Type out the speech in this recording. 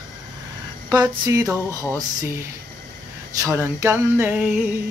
不知道何時才能跟你。